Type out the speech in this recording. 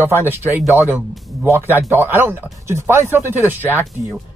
Go find a stray dog and walk that dog. I don't know. Just find something to distract you.